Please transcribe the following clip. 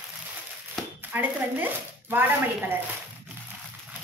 அடுத்து வந்து வாடாமல்லி கலர்.